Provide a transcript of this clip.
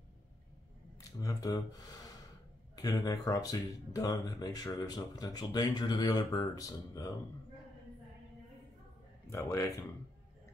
I have to get a necropsy done and make sure there's no potential danger to the other birds, and that way I can